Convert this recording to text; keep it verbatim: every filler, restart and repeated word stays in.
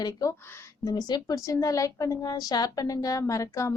கிடைக்கும். இந்த மெசேஜ் பிடிச்சிருந்தா லைக் பண்ணுங்க, ஷேர் பண்ணுங்க, மறக்காம.